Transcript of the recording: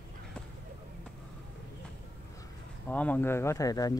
Đó, mọi người có thể là.